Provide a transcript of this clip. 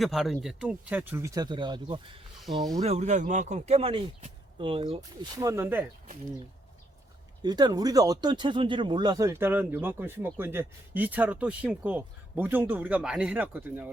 이게 바로 이제 뚱채 줄기채소 그래가지고 올해 우리가 이만큼 꽤 많이 심었는데 일단 우리도 어떤 채소인지를 몰라서 일단은 요만큼 심었고 이제 2차로 또 심고 모종도 우리가 많이 해놨거든요.